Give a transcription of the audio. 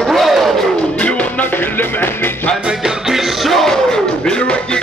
Roll. You wanna kill them anytime and get we show. In the reggae.